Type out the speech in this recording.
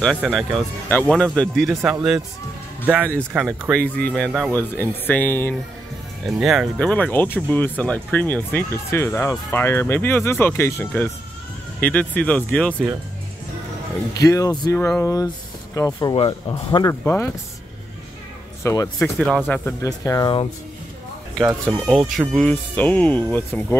Did I say Nike outlets? At one of the Adidas outlets. That is kind of crazy, man. That was insane. And yeah, there were like Ultraboost and like premium sneakers too. That was fire. Maybe it was this location because he did see those Gills here. Gill Zeros go for what, 100 bucks? So what, $60 after the discount. Got some Ultra Boost. Oh, with some